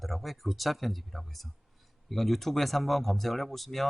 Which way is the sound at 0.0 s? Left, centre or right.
Centre.